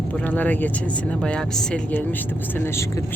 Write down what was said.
Buralara geçen sene bayağı bir sel gelmişti. Bu sene şükür bir